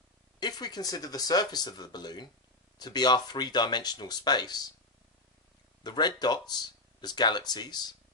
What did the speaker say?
If we consider the surface of the balloon to be our three-dimensional space, the red dots as galaxies,